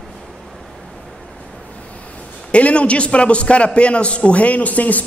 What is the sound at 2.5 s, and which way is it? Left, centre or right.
A man's voice, left.